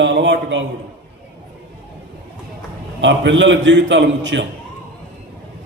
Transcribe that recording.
అలవాటు కాకూడదు. ఆ పిల్లల జీవితాలు ముఖ్యం.